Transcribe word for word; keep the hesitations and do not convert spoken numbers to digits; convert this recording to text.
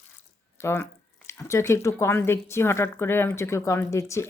তো চোখে একটু কম দেখছি, হঠাৎ করে আমি চোখে কম দেখছি।